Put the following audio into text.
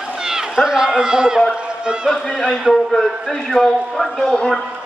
Bijna een volle bak met Wesley Eindhoven, Daisy Hol, Frank Dollevoet.